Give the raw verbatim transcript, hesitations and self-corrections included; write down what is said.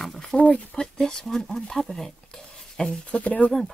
Before you put this one on top of it and flip it over and